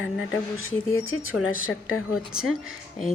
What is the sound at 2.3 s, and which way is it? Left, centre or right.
Speech, centre.